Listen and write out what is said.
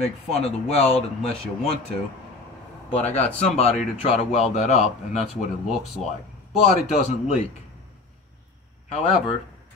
Make fun of the weld unless you want to, but I got somebody to try to weld that up, and that's what it looks like. But it doesn't leak. However,